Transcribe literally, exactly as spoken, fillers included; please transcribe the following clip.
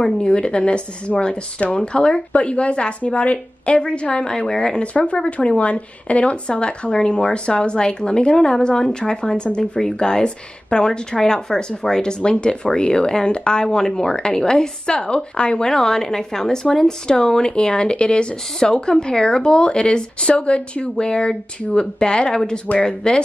Nude than this. This is more like a stone color, but you guys ask me about it every time I wear it, and it's from Forever twenty-one, and they don't sell that color anymore, so I was like, let me get on Amazon and try find something for you guys. But I wanted to try it out first before I just linked it for you, and I wanted more anyway. So I went on and I found this one in stone, and it is so comparable. It is so good to wear to bed. I would just wear this.